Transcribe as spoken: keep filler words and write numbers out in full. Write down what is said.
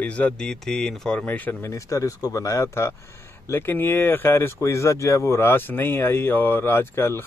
इज़्ज़त दी थी, information minister इसको बनाया था, लेकिन ये खैर इसको इज़्ज़त जो है वो रास नहीं आई और आजकल।